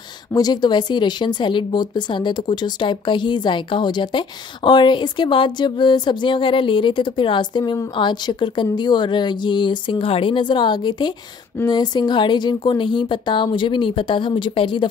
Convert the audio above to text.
मुझे तो वैसे ही रशियन सैलेड बहुत पसंद है, तो कुछ उस टाइप का ही जायका हो जाता है। और इसके बाद जब सब्जियां वगैरह ले रहे थे तो फिर रास्ते में आज शकरकंदी और ये सिंघाड़े नज़र आ गए थे। सिंघाड़े जिनको नहीं पता, मुझे भी नहीं पता था, मुझे पहली दफ़ा।